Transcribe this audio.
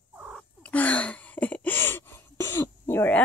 You're